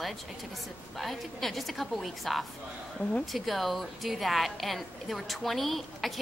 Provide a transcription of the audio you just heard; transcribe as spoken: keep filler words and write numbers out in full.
I took a, I took, no, just a couple weeks off Mm-hmm. to go do that, and there were twenty, I